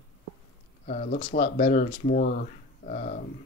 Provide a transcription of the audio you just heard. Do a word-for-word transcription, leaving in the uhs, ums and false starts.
Uh, looks a lot better. It's more um,